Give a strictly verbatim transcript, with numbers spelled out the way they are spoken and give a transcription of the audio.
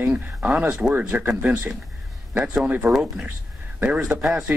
Honest words are convincing. That's only for openers. There is the passage.